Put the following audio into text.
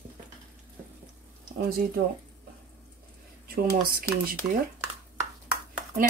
ونزيدو تومو سكينجبير. أنا.